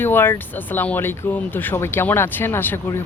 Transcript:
Viewers, আসসালামু আলাইকুম। তো সবাই কেমন আছেন? আশা করি